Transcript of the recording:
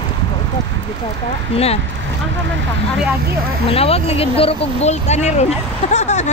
Na. Asa man ka? Ari agi or Manawag na gyud guro kog Bolt ani ron.